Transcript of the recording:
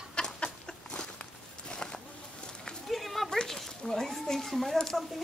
Get in my britches. Well, he thinks you might have something.